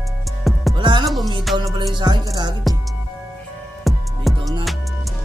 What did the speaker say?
Wala na, bumitaw na pala yung sa akin, kadagit eh. Bumitaw na.